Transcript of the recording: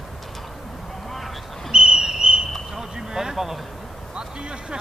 Przechodzimy. Panowie. Mati jeszcze.